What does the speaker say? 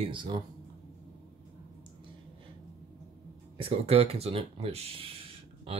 So it's got gherkins on it, which I